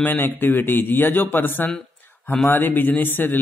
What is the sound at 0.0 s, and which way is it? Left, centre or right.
A man's voice, left.